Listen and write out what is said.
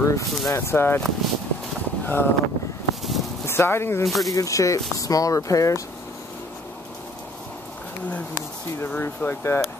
Roof from that side. The siding's in pretty good shape, small repairs. I don't know if you can see the roof like that.